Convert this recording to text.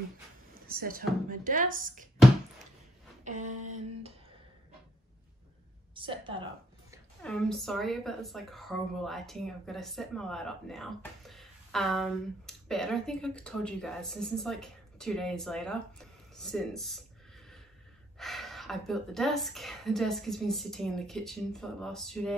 Set up my desk and set that up. I'm sorry about this like horrible lighting. I've got to set my light up now. But I don't think I told you guys, this is like 2 days later since I built the desk. The desk has been sitting in the kitchen for the last 2 days.